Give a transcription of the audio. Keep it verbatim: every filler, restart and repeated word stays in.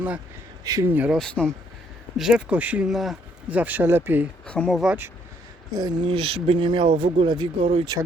Silnie rosną. Drzewko silne zawsze lepiej hamować, niż by nie miało w ogóle wigoru i trzeba.